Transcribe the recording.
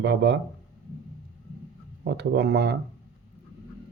বাবা অথবা মা।